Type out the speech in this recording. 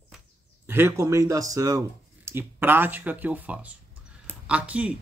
Recomendação e prática que eu faço. Aqui